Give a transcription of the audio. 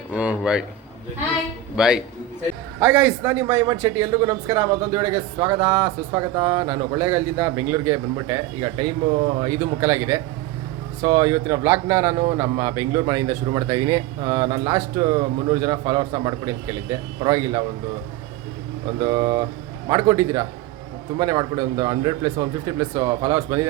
ಹ್ಞೂ, ಬಾಯ್ ಬಾಯ್. Hi guys, ನಾನು ನಿಮ್ಮ ಹೇಮಂತ್ ಶೆಟ್ಟಿ. ಎಲ್ರಿಗೂ ನಮಸ್ಕಾರ. ಮತ್ತೊಂದು ವೇಳೆಗೆ ಸ್ವಾಗತ ಸುಸ್ವಾಗತ. ನಾನು ಕೊಳ್ಳೇಗಾಲದಿಂದ ಬೆಂಗಳೂರಿಗೆ ಬಂದ್ಬಿಟ್ಟೆ. ಈಗ ಟೈಮು 5:45 ಆಗಿದೆ. ಸೊ ಇವತ್ತಿನ ವ್ಲಾಗ್ನ ನಾನು ನಮ್ಮ ಬೆಂಗಳೂರು ಮನೆಯಿಂದ ಶುರು ಮಾಡ್ತಾ ಇದ್ದೀನಿ. ನಾನು ಲಾಸ್ಟ್ 300 ಜನ ಫಾಲೋವರ್ಸ್ನ ಮಾಡ್ಕೊಡಿ ಅಂತ ಕೇಳಿದ್ದೆ. ಪರವಾಗಿಲ್ಲ, ಒಂದು ಒಂದು ಮಾಡಿಕೊಟ್ಟಿದ್ದೀರಾ, ತುಂಬಾ ಮಾಡಿಕೊಡಿ. ಒಂದು 100+, 150+ ಫಾಲೋವರ್ಸ್ ಬಂದಿದ್ದಾರೆ.